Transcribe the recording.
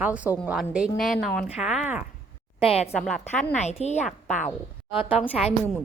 เข้าทรงลอนเด้งแน่นอนค่ะ แต่สำหรับท่านไหนที่อยากเป่า ก็ต้องใช้มือหมุน